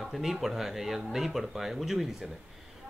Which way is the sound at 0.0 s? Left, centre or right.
Centre.